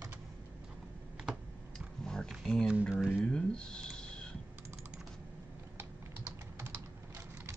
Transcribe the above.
Mark Andrews.